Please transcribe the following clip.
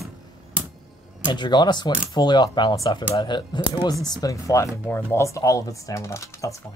And Dragonis went fully off balance after that hit. It wasn't spinning flat anymore and lost all of its stamina. That's funny.